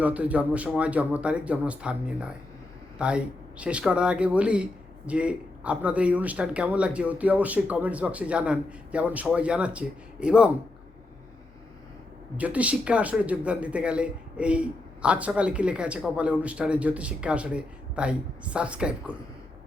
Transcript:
জন্ম সময়, জন্ম তারিখ, জন্মস্থান নিয়ে নয়। তাই শেষ করার আগে বলি যে আপনাদের এই অনুষ্ঠান কেমন লাগছে অতি অবশ্যই কমেন্টস বক্সে জানান, যেমন সবাই জানাচ্ছে। এবং জ্যোতিষশিক্ষা আসরে যোগদান দিতে গেলে এই আজ সকালে কি লেখা আছে কপালে অনুষ্ঠানে জ্যোতিষশিক্ষা আসরে, তাই সাবস্ক্রাইব করুন।